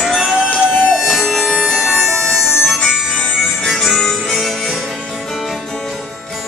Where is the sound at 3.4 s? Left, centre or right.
Centre.